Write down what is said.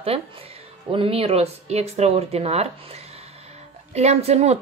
Un miros extraordinar. Le-am ținut.